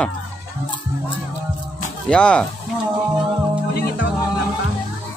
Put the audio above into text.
Ya.